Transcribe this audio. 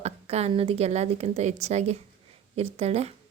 ಅಕ್ಕ ಅನ್ನೋದಕ್ಕೆ ಎಲ್ಲದಕ್ಕಿಂತ ಹೆಚ್ಚಾಗಿ ಇರ್ತಾಳೆ.